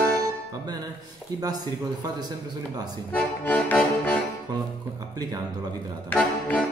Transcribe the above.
Va bene? I bassi, ricordate, fate sempre solo i bassi, applicando la vibrata.